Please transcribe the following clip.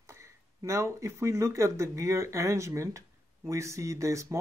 Now if we look at the gear arrangement, we see the small